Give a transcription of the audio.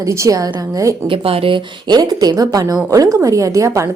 அதிர்ச்சி ஆகுறாங்க. இங்க பாரு, எனக்கு தேவை பணம், ஒழுங்கு மரியாதையா பணத்தை.